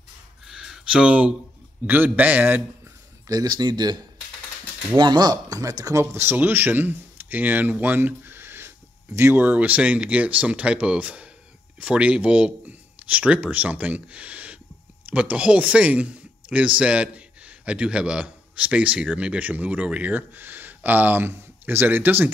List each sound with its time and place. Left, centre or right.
0.5 s a sound: centre
1.9 s speech: right
3.3 s speech: right
5.5 s speech: right
6.3 s speech: right
9.3 s a man's voice: right